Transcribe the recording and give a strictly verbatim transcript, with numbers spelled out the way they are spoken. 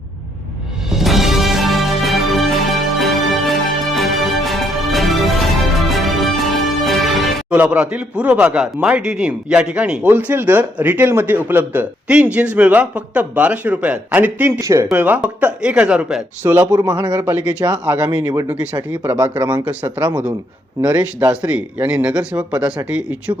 सोलापुरातील पूर्व भागात माय डिनिम या ठिकाणी होलसेल दर रिटेलमध्ये उपलब्ध. तीन जीन्स मिळवा फक्त बाराशे रुपयात आणि तीन टी शर्ट मिळवा फक्त एक हजार रुपयात. सोलापूर महानगरपालिकेच्या आगामी निवडणुकीसाठी प्रभाग क्रमांक सतरा मधून नरेश दासरी यांनी नगरसेवक पदासाठी इच्छुक.